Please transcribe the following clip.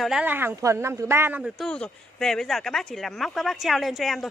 Nó đã là hàng thuần năm thứ ba, năm thứ tư rồi. Về bây giờ các bác chỉ làm móc các bác treo lên cho em thôi.